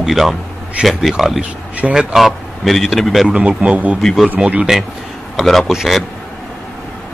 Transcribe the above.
ग्राम शहद खालिस। शहद आप मेरे जितने भी बैरून मुल्क में वो व्यूअर्स मौजूद हैं, अगर आपको शहद।